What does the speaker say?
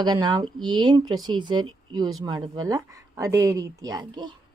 ಆಗ ನಾವು ಏನು ಪ್ರೊಸೀಜರ್ ಯೂಸ್ ಮಾಡಿದ್ವಲ್ಲ, ಅದೇ ರೀತಿಯಾಗಿ.